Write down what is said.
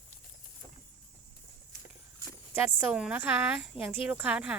จัดส่งนะคะ อย่างที่ลูกค้าถาม